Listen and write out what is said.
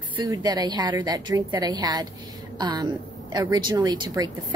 Food that I had or that drink that I had originally to break the